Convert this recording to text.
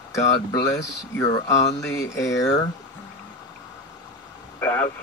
God bless. You're on the air. That's